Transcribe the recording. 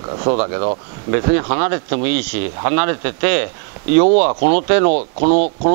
そうだけど、別に離れててもいいし、離れてて、要はこの手のこの。